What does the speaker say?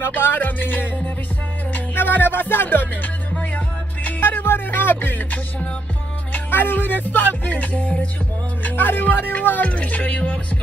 No bother me. Never, never stand on me. I didn't want it happy. I didn't want it stop me. I didn't want it want me.